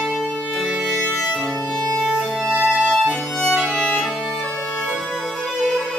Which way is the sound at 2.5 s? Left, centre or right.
Right.